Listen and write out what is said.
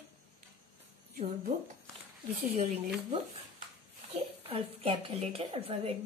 Your book. This is your English book. Okay, capital letter alphabet.